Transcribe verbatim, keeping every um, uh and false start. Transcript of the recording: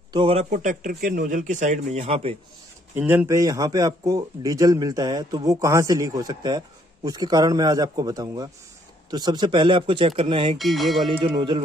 तो अगर आपको ट्रैक्टर के नोजल की साइड में यहाँ पे इंजन पे यहाँ पे आपको डीजल मिलता है तो वो कहाँ से लीक हो सकता है, उसके कारण मैं आज आपको बताऊंगा। तो सबसे पहले आपको चेक करना है कि ये वाली जो नोजल।